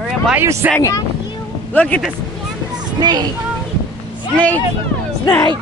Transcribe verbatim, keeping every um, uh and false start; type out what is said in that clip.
Why are you singing? Look at this snake. Snake. Snake.